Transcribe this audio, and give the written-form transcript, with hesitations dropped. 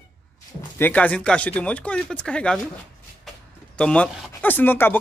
Tem casinha do cachorro, tem um monte de coisa pra descarregar, viu? Tomando. Nossa, não acabou.